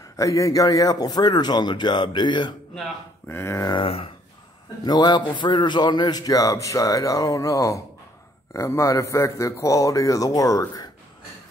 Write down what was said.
Hey, you ain't got any apple fritters on the job, do you? No. Yeah. No apple fritters on this job site. I don't know. That might affect the quality of the work.